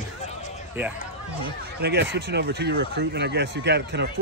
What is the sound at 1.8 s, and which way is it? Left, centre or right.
Speech, right.